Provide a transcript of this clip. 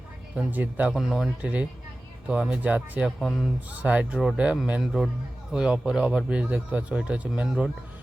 তো জিদ্দা এখন no entry. তো আমি যাচ্ছি এখন সাইড রোডে, মেন রোড ওই অপরে ওভারব্রিজ দেখতে পাচ্ছি, ওইটা হচ্ছে মেন রোড।